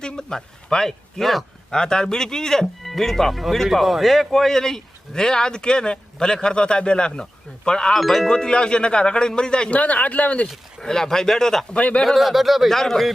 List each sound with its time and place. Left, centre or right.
0.0 s speech: centre
1.7 s speech: centre
7.9 s speech: centre
8.3 s speech: centre
10.8 s speech: centre
11.7 s a man's voice: left
12.0 s speech: centre